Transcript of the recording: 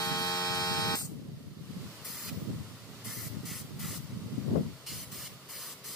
(no speech)